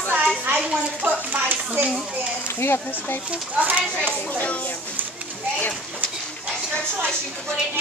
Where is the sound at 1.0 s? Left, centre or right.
Right.